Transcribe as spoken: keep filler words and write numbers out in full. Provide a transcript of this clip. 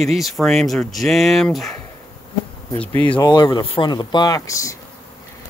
These frames are jammed. There's bees all over the front of the box.